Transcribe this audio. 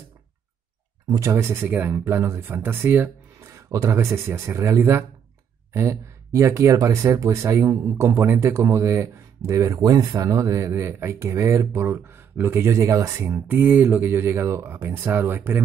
Muchas veces se quedan en planos de fantasía, otras veces se hace realidad, ¿eh? Y aquí al parecer pues hay un componente como de vergüenza, ¿no? De hay que ver por lo que yo he llegado a sentir, lo que yo he llegado a pensar o a experimentar.